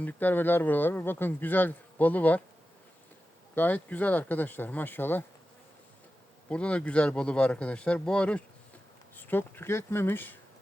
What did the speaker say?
Günlükler ve larvalar var. Bakın güzel balı var. Gayet güzel arkadaşlar maşallah. Burada da güzel balı var arkadaşlar. Bu arı stok tüketmemiş.